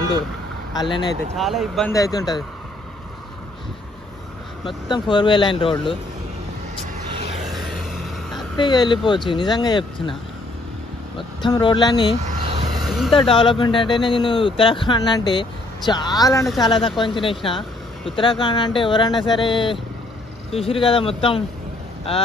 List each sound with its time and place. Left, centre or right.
0.7 s speech: centre
1.3 s speech: centre
1.9 s speech: centre
4.6 s speech: centre
7.5 s vehicle: centre
8.5 s speech: centre
11.1 s speech: centre
12.3 s vehicle: centre
12.8 s vehicle: centre
13.1 s speech: centre
16.4 s speech: centre
17.0 s speech: centre